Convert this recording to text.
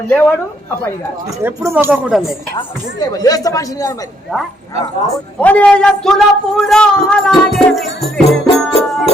లేవాడు ఆ పని కాదు. ఎప్పుడు మొక్కకూడలే. లేస్తే మనిషిని కాదు మరి. ఎత్తుల పూరా అలాగే.